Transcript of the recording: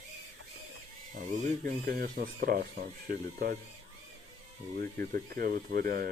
А великим, конечно, страшно вообще літати. Великий таке витворяє.